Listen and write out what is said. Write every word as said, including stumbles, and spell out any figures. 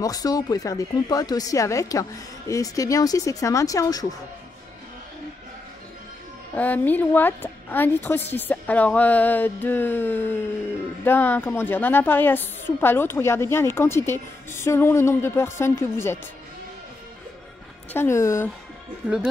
Morceaux, vous pouvez faire des compotes aussi avec. Et ce qui est bien aussi, c'est que ça maintient au chaud. Euh, mille watts, un litre six. Alors, euh, de, d'un, comment dire, d'un appareil à soupe à l'autre, regardez bien les quantités selon le nombre de personnes que vous êtes. Tiens, le, le